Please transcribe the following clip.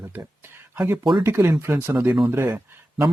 ಹಾಗೆ political influence ಅನ್ನೋದೇನು ಅಂದ್ರೆ ನಮ್ಮ.